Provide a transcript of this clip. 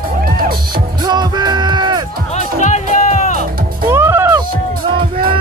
Love it!